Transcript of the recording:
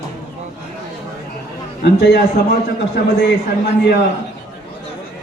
आमच्या या समालोचक कक्षामध्ये सन्माननीय.